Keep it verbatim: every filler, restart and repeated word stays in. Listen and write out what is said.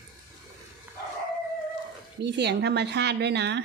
มีเสียงธรรมชาติด้วยนะ